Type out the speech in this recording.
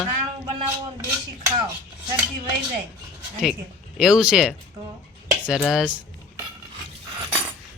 ખાણું બનાવો ને દેશી ખાઓ, શરદી વહી જાય. ઠીક, એવું છે. તો. સરસ.